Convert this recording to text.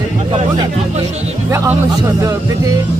Kabul edildi ve anlaşıldı ve de.